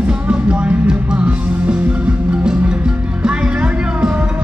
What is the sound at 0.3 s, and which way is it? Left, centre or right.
Music, right.